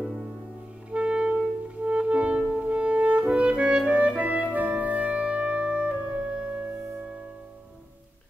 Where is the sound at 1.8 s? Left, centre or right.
Right.